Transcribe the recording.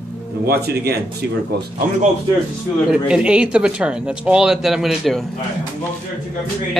And watch it again. See where it goes. I'm going to go upstairs to feel every radiator. An eighth of a turn. That's all that I'm going to do. All right, I'm going to go upstairs and check every radiator.